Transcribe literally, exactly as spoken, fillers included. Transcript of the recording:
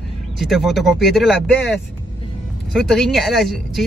Cerita fotokopi tu lah best. So teringat lah cerita.